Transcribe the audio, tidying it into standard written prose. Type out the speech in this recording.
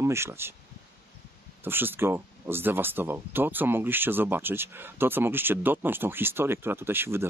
Domyślać. To wszystko zdewastował. To, co mogliście zobaczyć, to, co mogliście dotknąć, tą historię, która tutaj się wydarzyła.